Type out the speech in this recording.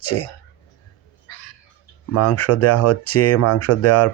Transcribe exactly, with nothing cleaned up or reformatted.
মাংস দেওয়া হচ্ছে। মাংস দেওয়ার।